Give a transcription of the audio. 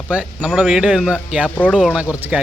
അപ്പോൾ നമ്മുടെ വീട് വരുന്ന ഗ്യാപ്പ് റോഡ് പോകണ കുറച്ച്.